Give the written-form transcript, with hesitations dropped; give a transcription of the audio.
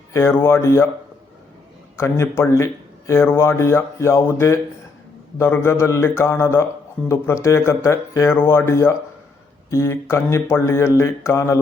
ಏರ್ವಾಡಿಯ ಕಂಜಿಪಳ್ಳಿ. ಏರ್ವಾಡಿಯ ಯಾವುದೇ ದರ್ಗಾದಲ್ಲಿ ಕಾಣದ ಒಂದು ಪ್ರತ್ಯೇಕತೆ ಏರ್ವಾಡಿಯ ಈ ಕಂಜಿಪಳ್ಳಿಯಲ್ಲಿ ಕಾಣಲು.